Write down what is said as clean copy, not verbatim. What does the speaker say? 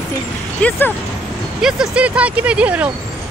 Yusuf, Yusuf seni takip ediyorum.